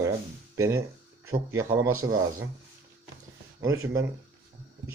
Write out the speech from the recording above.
Beni çok yakalaması lazım. Onun için ben